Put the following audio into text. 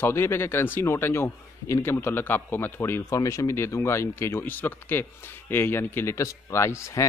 Saudi Arabia के currency note हैं जो, इनके मुतल्लिक आपको मैं थोड़ी इन्फॉर्मेशन भी दे दूंगा। इनके जो इस वक्त के यानी कि लेटेस्ट प्राइस हैं।